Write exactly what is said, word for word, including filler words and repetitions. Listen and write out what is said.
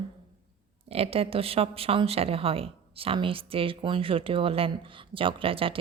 এটা তো সব সংসারে হয়, স্বামী স্ত্রীর খুনসুটি বলেন, ঝগড়াঝাটি।